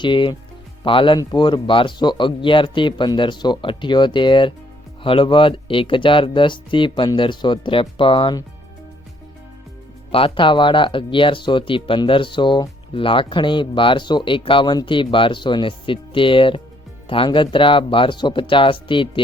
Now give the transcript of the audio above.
Palanpur 1211થી 1578, Halvad 1010થી 1553, Pathawada 1100થી 1500, Lakhani 1251થી 1270, Dhrangadhra 1250થી.